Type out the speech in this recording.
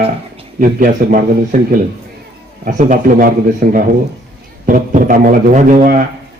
योग्य असं मार्गदर्शन केलं. असंच आपलं मार्गदर्शन राहावं. परत परत आम्हाला जेव्हा जेव्हा.